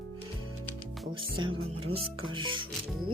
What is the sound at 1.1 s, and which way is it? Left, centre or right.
Speech, right.